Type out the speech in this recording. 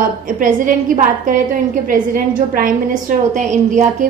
president की बात करें तो इनके प्रेसिडेंट जो प्राइम मिनिस्टर होते हैं इंडिया के,